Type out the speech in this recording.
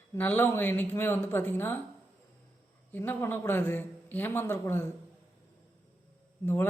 நல்லவங்க என்றைக்குமே வந்து பார்த்திங்கன்னா என்ன பண்ணக்கூடாது, ஏமாந்துடக்கூடாது. இந்த உலக.